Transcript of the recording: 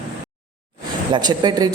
Luxettipet reach.